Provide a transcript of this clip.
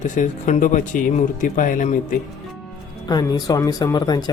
तसेच खंडोबाची मूर्ती पाहायला मिळते आणि स्वामी समर्थांच्या.